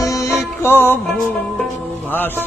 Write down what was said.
কভু ভাসি।